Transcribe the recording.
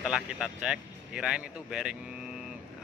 Setelah kita cek, kirain itu bearing.